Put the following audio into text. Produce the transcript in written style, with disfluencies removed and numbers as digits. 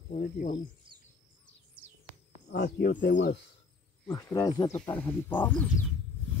Positivo. Aqui eu tenho umas 300 tarefas de palma.